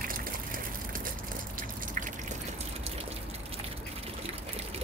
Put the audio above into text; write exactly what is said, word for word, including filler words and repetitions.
(no speech)